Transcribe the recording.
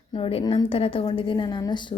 ನೋಡಿ, ನಂತರ ತೊಗೊಂಡಿದ್ದೀನಿ ನಾನು.